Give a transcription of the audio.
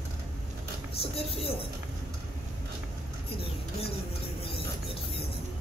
It's a good feeling. It is really, really, really a good feeling.